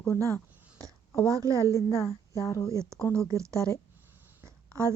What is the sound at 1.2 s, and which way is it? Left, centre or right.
Speech, right.